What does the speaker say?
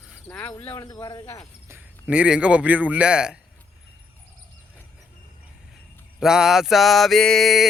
நான் உள்ளே விழுந்து போகிறதுக்கா? நீர் எங்கே போறீர் உள்ள? ராசாவே.